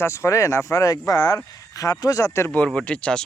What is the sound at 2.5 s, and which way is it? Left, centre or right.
Speech, centre.